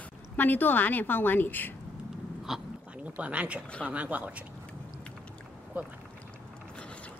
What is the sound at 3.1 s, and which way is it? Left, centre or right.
Speech, centre.